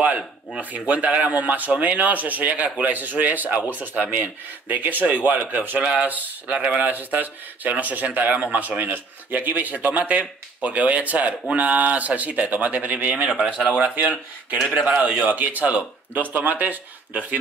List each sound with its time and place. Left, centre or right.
0.6 s speech: right
5.8 s speech: right